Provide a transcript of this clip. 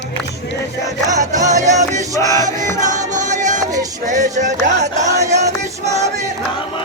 Vishvesha జాతాయ విశ్వాభిరామాయ Vishvesha జాతాయ విశ్వాభిరామాయ.